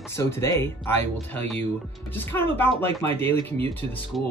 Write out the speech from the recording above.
So today I will tell you just kind of about like my daily commute to the school.